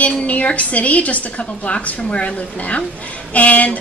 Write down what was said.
In New York City, just a couple blocks from where I live now. And